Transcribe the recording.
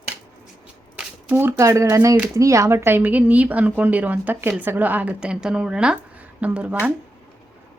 ಮೂರು ಕಾರ್ಡ್ಗಳನ್ನು ಇಡ್ತೀನಿ. ಯಾವ ಟೈಮಿಗೆ ನೀವು ಅಂದ್ಕೊಂಡಿರುವಂಥ ಕೆಲಸಗಳು ಆಗುತ್ತೆ ಅಂತ ನೋಡೋಣ. ನಂಬರ್ 1.